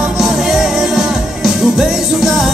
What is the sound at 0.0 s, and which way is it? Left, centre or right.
Music, centre.